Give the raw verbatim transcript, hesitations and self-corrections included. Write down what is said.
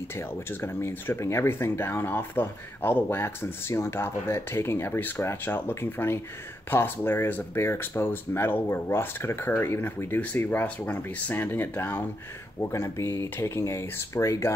Detail, which is gonna mean stripping everything down off the all the wax and sealant off of it, taking every scratch out, looking for any possible areas of bare exposed metal where rust could occur. Even if we do see rust, we're gonna be sanding it down. We're gonna be taking a spray gun.